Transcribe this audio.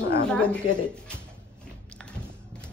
I'm going to get it.